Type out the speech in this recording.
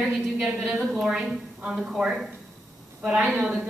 You do get a bit of the glory on the court, but I know that